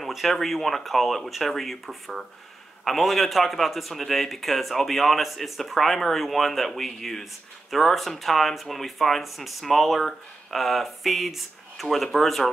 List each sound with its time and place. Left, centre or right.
0.0 s speech: centre